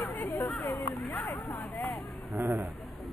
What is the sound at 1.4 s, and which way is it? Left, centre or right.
Speech, left.